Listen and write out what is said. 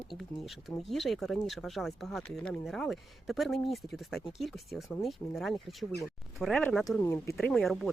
І біднішим. Тому їжа, яка раніше вважалась багатою на мінерали, тепер не містить у достатній кількості основних мінеральних речовин. Forever Naturmin підтримує роботу.